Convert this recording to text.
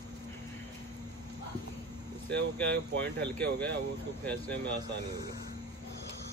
इससे वो क्या है, पॉइंट हल्के हो गए, अब उसको खींचने में आसानी होगी।